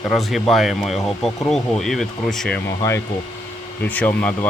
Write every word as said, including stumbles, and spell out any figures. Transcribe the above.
Розгибаємо його по кругу і відкручуємо гайку ключом на два.